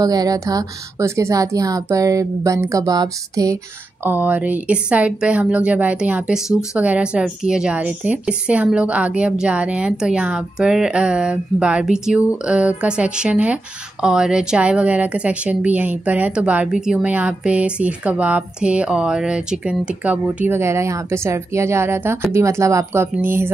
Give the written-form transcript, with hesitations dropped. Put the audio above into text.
वगैरह था, उसके साथ यहाँ पर बन कबाब्स थे। और इस साइड पे हम लोग जब आए तो यहाँ पे सूप्स वगैरह सर्व किए जा रहे थे। इससे हम लोग आगे अब जा रहे हैं तो यहाँ पर बारबेक्यू का सेक्शन है और चाय वगैरह का सेक्शन भी यहीं पर है। तो बारबेक्यू में यहाँ पे सीख कबाब थे और चिकन टिक्का बोटी वगैरह यहाँ पे सर्व किया जा रहा था। भी मतलब आपको अपनी।